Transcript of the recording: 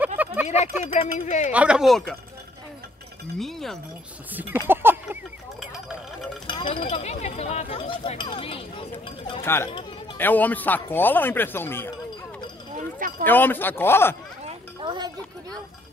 Vira aqui pra mim ver. Abre a boca. Minha nossa senhora. Pergunta, alguém quer ter lá pra gente vai comendo? Cara, é o homem sacola ou é impressão minha? É o homem sacola. É o homem sacola? É o Red Crew.